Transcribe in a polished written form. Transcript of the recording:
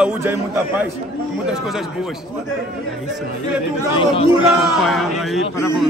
Saúde aí, muita paz e muitas coisas boas. É isso aí. Acompanhando aí para você.